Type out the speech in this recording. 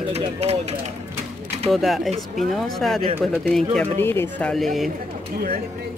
Toda espinosa, después lo tienen que abrir y sale.